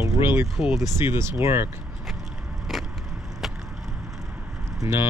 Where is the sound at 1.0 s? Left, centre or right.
Right.